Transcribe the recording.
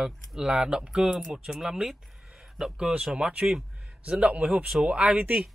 Là động cơ 1.5 lít, động cơ Smart Stream, dẫn động với hộp số IVT.